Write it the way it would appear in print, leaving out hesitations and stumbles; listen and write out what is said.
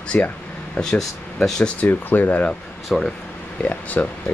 So yeah, that's just to clear that up, sort of. Yeah, so there.